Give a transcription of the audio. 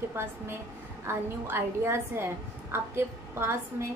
पास में new ideas है, आपके पास में।